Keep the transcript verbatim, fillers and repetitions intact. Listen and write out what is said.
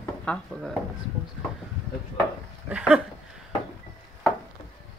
Half of it, I suppose. That's right.